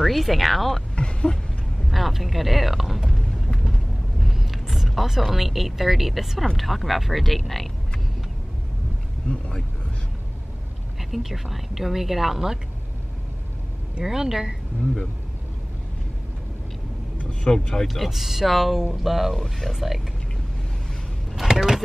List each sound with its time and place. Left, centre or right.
0.0 s a woman's voice: centre
0.9 s vehicle: left
1.9 s a woman's voice: centre
3.5 s a sound: centre
6.5 s a woman's voice: centre
9.3 s speech: centre
11.1 s a woman's voice: centre
14.0 s speech: centre
17.2 s speech: left
17.8 s a woman's voice: centre
19.7 s a woman's voice: centre
21.5 s vehicle: right